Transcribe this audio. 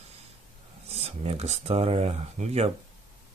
Мега старая. Ну, я